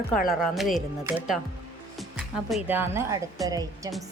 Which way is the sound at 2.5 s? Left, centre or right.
Centre.